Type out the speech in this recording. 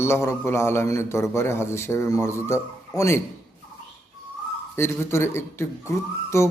আল্লাহ রাব্বুল আলামিনের দরবারে হাজী সাহেবের মর্যাদা অনেক। এর ভিতরে একটি গুরুত্ব।